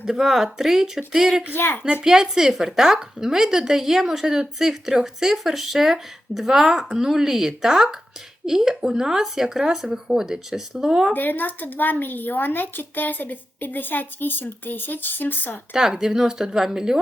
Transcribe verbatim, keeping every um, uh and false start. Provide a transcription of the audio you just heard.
два, три, чотири, П'ять. На п'ять цифр, так? Ми додаємо ще до цих трьох цифр ще два нулі, так? І у нас якраз виходить число дев'яносто два мільйони чотириста п'ятдесят вісім тисяч сімсот. Так, дев'яносто два мільйони.